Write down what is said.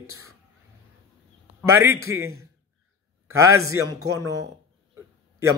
Bariki kazi ya mkono ya.